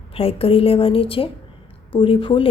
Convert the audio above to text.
Fry કરી લેવાની છે. પૂરી ફૂલે.